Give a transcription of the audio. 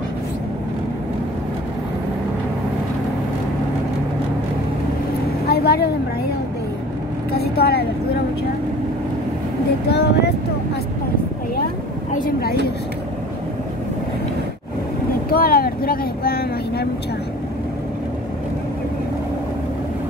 Hay varios sembradíos de casi toda la verdura, mucha. De todo esto hasta allá hay sembradíos. De toda la verdura que se puedan imaginar, mucha.